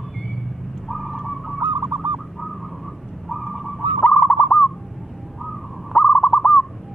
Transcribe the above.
(no speech)